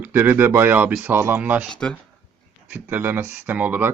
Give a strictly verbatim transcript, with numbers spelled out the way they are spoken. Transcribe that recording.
Kökleri de bayağı bir sağlamlaştı. Filtreleme sistemi olarak.